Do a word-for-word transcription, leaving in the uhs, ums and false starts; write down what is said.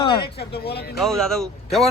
एक शब्द बोला. हो दादा. ठेवा.